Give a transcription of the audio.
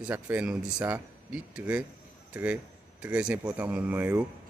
Se sa k fè nou di sa, li trè, trè, trè enpòtan moun mwen yo.